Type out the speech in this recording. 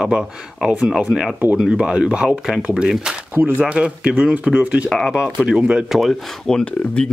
Aber auf den Erdboden überall, überhaupt kein Problem. Coole Sache, gewöhnungsbedürftig, aber für die Umwelt toll und wiegen.